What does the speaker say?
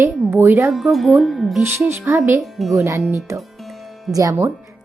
বৈরাগ্য গুণ বিশেষভাবে গুণান্বিত। যেমন